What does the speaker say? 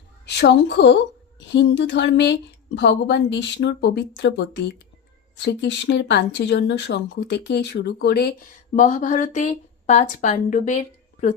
শঙ্খ হিন্দু ধর্মে ভগবান বিষ্ণুর পবিত্র প্রতীক। শ্রীকৃষ্ণের পাঞ্চজন্য শঙ্খ থেকে শুরু করে মহাভারতে পাঁচ পাণ্ডবের।